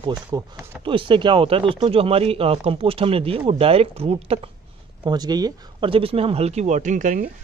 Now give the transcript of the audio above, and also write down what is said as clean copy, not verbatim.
Compost को। तो इससे क्या होता है दोस्तों, जो हमारी कंपोस्ट हमने दी है वो डायरेक्ट रूट तक पहुंच गई है और जब इसमें हम हल्की वाटरिंग करेंगे।